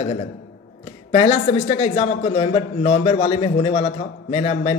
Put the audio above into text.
अलग। पहला सेमेस्टर का एग्जाम आपका नवंबर वाले में होने वाला था। मैंने